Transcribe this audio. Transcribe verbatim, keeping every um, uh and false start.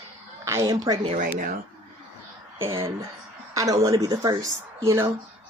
I am pregnant right now, and I don't wanna be the first, you know?